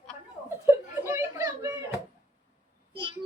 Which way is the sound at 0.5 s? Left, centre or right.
Centre.